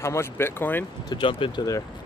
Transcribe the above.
How much Bitcoin to jump into there?